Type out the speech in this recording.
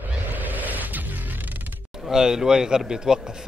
لؤي غربي توقف.